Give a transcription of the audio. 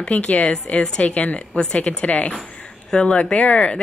Pinkia was taken today. So look, they're